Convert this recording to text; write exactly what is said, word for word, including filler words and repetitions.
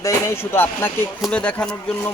দেয় নাই, শুধু আপনাকে খুলে দেখানোর জন্য।